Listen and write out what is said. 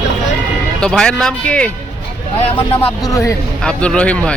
তো ভাইয়ের নাম কি? ভাই, আমার নাম আব্দুর রহিম। আব্দুর রহিম ভাই।